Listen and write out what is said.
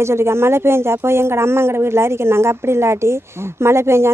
சொல்லிருக்கேன். மழை பெஞ்சா போய் எங்களோட அம்மாங்கட வீட்டில் இருக்கணும் நாங்கள். அப்படி இல்லாட்டி மழை பெஞ்சா.